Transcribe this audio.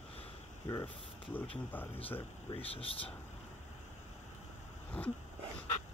You're a floating body. Is that racist?